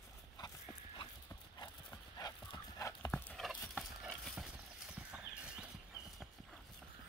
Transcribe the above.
(no speech)